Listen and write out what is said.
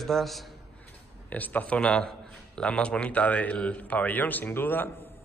Esta zona la más bonita del pabellón, sin duda.